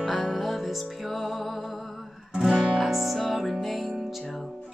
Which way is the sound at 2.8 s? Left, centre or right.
Centre.